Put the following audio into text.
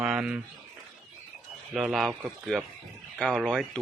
มาณราวๆเกือบๆ900 ตัว